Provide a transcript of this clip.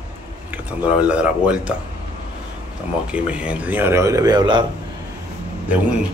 Que estando la verdadera vuelta. Estamos aquí, mi gente. Señores, hoy les voy a hablar de un